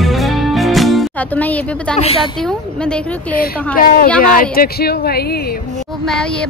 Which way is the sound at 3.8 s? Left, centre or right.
Left.